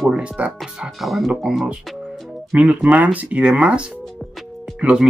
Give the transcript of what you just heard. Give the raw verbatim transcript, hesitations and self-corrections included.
Está pues acabando con los Minutemans y demás. Los